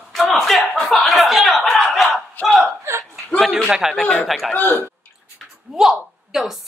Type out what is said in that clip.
Come on, step. Back to you, Kai Kai. Back to you, Kai Kai. Whoa, that was